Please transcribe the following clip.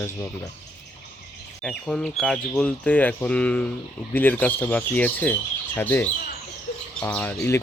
আসবো আমরা। এখন কাজ বলতে এখন গ্রিলের কাজটা বাকি আছে ছাদে, আর।